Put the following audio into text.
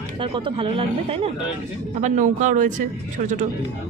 তার কত ভালো লাগবে, তাই না? আবার নৌকাও রয়েছে ছোটো ছোটো।